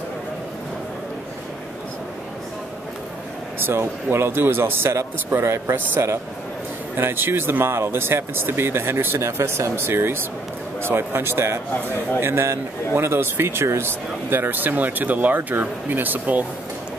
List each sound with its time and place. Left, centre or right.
3.5 s a man's voice: right